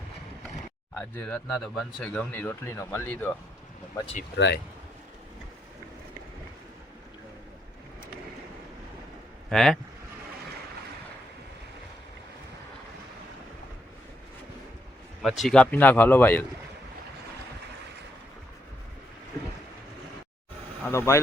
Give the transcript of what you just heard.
આજે રાતના તો બનશે ઘઉંની રોટલીનો મલીદો અને મચ્છી ફ્રાય. હે, મચ્છી કાપી નાખો. હાલો ભાઈ. હાલો ભાઈ.